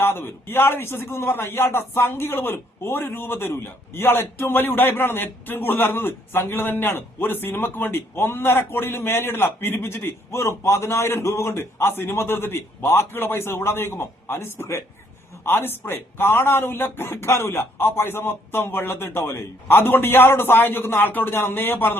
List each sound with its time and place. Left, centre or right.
0.0 s a man's voice: left